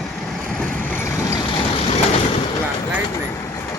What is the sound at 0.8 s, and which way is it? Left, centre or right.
Vehicle, left.